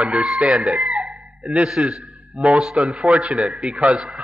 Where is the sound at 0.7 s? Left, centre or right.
Centre.